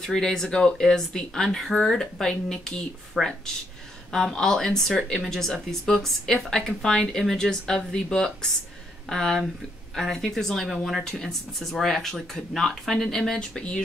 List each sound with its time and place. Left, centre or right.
0.0 s speech: centre
3.2 s speech: centre
4.1 s speech: centre